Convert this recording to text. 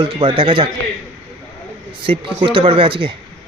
Goalkeeper, দেখা যাক save কি করতে পারবে আজকে।